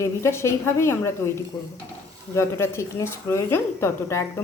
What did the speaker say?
গ্রেভিটা সেইভাবেই আমরা তৈরি করব, যতটা থিকনেস প্রয়োজন ততটা, একদম।